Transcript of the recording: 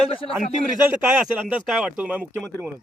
अंतिम रिझल्ट काय असेल, अंदाज काय वाटतो तुम्हाला मुख्यमंत्री म्हणून?